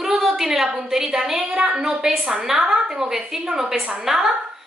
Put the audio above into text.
Crudo, tiene la punterita negra, no pesa nada, tengo que decirlo, no pesa nada.